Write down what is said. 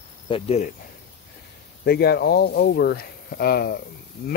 That did it. They got all over.